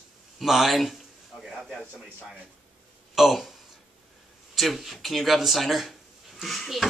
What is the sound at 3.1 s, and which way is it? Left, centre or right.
Speech, centre.